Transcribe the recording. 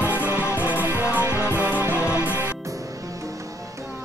(no speech)